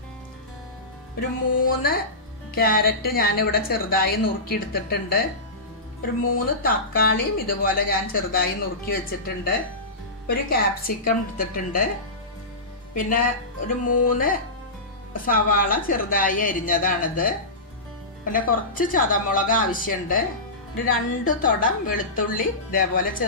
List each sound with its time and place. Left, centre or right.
1.6 s speech: left
6.3 s speech: left
12.9 s speech: left